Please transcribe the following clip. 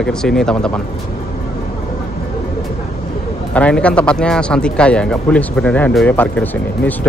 Parkir sini teman-teman. Karena ini kan tempatnya Santika ya, nggak boleh sebenarnya Handoyo parkir sini. Ini sudah